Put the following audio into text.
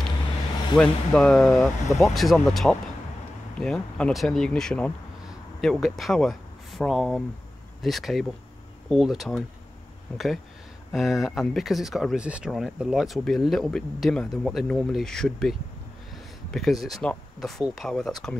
When the box is on the top, yeah, and I turn the ignition on, it will get power from this cable all the time, okay? And because it's got a resistor on it, the lights will be a little bit dimmer than what they normally should be, because it's not the full power that's coming.